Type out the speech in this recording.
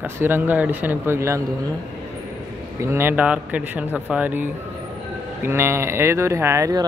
കസിറംഗ edition ഇപ്പോൾ ഇല്ലാന്ന് തോന്നുന്നു. പിന്നെ dark edition safari, പിന്നെ ഏതൊരു ഹാരിയർ.